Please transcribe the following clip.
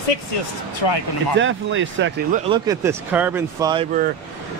Sexiest trike on the market. It definitely is sexy. Look at this carbon fiber.